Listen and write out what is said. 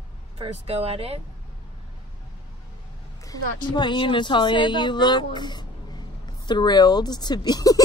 First go at it. Not too much else to say about that one. What about you, Natalia? You look thrilled to be.